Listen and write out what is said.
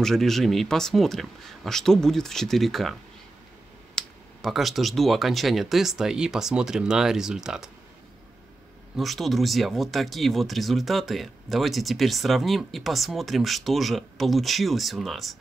Же режиме и посмотрим, а что будет в 4К. Пока что жду окончания теста и посмотрим на результат. Ну что, друзья, вот такие вот результаты. Давайте теперь сравним и посмотрим, что же получилось у нас.